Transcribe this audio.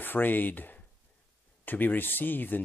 Afraid to be received in.